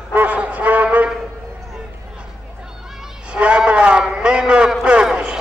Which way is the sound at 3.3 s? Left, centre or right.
Centre.